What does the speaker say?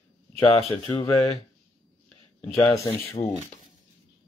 Josh Altuve, and Jonathan Schoop.